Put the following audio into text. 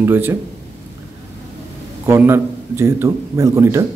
রয়েছে, কর্নার যেহেতু ব্যালকনিটা।